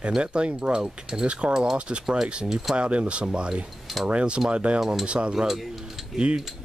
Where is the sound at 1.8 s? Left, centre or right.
Right.